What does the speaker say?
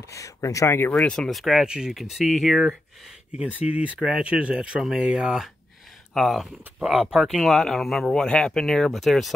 We're going to try and get rid of some of the scratches you can see here. You can see these scratches. That's from a parking lot. I don't remember what happened there, but there's